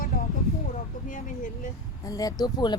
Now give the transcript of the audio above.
ดอกตัวผู้ดอกตัวเมียไม่เห็นเลย นั่นแหละตัวผู้